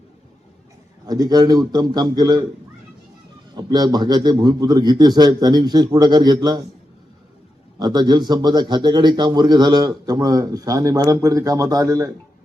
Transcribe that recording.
अधिकाऱ्यांनी उत्तम काम केलं. आपल्या भागातले भूमिपुत्र गीते साहेब, त्यांनी विशेष पुढाकार घेतला. आता जलसंपदा खात्याकडे काम वर्ग झालं, त्यामुळं शहाणे मॅडमकडे ते काम आता आलेलं आहे.